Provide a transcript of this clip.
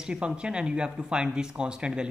Function, and you have to find this constant value.